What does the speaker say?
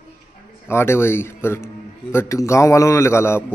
8 बजे। फिर गांव वालों ने निकाला आपको?